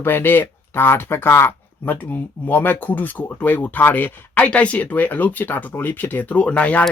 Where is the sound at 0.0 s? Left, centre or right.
Left.